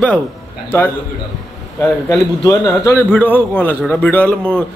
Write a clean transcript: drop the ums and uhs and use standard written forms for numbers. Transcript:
ଆଉ ତ କାଲି ବୁଧବାର ନା, ଚଳେ ଭିଡ଼ ହଉ, କ'ଣ ହେଲା ସେଟା ଭିଡ଼ ହେଲେ।